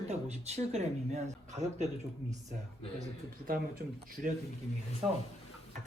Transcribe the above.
757g이면 가격대도 조금 있어요. 네. 그래서 그 부담을 좀 줄여드리기 위해서.